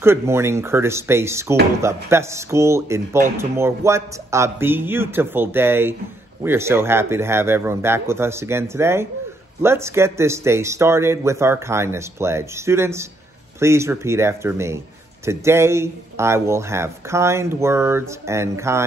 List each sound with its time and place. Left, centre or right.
0.0 s speech: centre